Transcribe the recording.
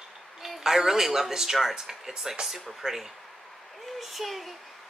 I really love this jar. It's like super pretty.